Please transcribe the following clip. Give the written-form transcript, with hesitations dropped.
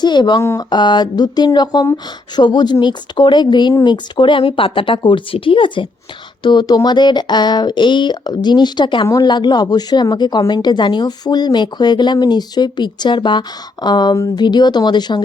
এবং 2-3 রকম সবুজ মিক্সড করে, গ্রিন মিক্সড করে আমি পাতাটা করছি, ঠিক আছে? তো তোমাদের এই জিনিসটা কেমন লাগলো অবশ্যই আমাকে কমেন্টে জানিও। ফুল মেক হয়ে গেলে আমি নিশ্চয়ই পিকচার বা ভিডিও তোমাদের সঙ্গে।